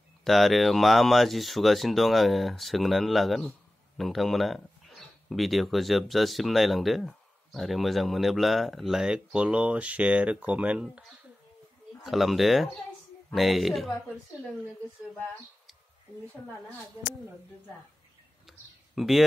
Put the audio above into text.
दा आरो मा मा जि सुगासिनो दं आङो सोंनानै लागोन। नोंथांमोना भिडिअखौ जोबजासिम नायलांदो आरो मोजां मोनोब्ला लाइक, फल', शेयार, कमेन्ट खालामदो। नै सोरबाफोर सोलोंनो गोसोबा एडमिसन लानो हागोन होनहरदो जा। बियो।